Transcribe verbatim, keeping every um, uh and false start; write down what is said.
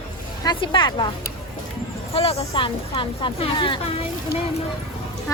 ห้าสิบบาทบ่เท่าไหร่ก็สามสามสามสิบห้า ไปแม่น.